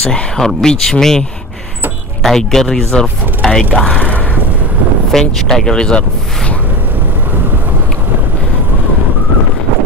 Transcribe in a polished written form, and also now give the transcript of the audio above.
और बीच में tiger reserve आएगा, Pench tiger reserve.